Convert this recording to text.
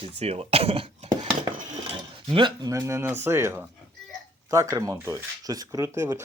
Ціла. Не носи його. Так ремонтуй. Щось крути.